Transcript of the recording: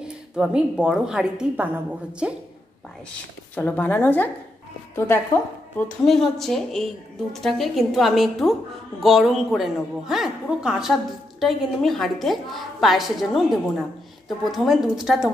তো আমি বড় হাঁড়িতেই বানাবো হচ্ছে পায়েস। চলো বানানো যাক। তো দেখো, প্রথমে হচ্ছে এই দুধটাকে কিন্তু আমি একটু গরম করে নেবো। হ্যাঁ, পুরো কাঁচা দুধটাই কিন্তু আমি হাঁড়িতে পায়েসের জন্য দেবো না। তো প্রথমে দুধটা।